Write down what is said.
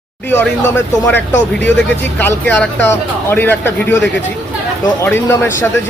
অরিন্দমের তোমার একটাও ভিডিও দেখেছি, কালকে আর একটা অরির একটা ভিডিও দেখেছি। তো অরিন্দমের সাথে।